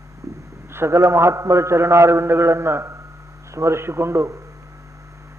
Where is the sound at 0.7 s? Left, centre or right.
Right.